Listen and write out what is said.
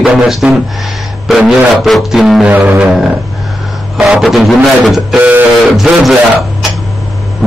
Ήταν στην πρεμιέρα από την United. Βέβαια,